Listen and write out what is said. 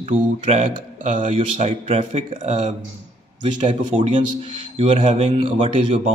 To track your site traffic, which type of audience you are having, what is your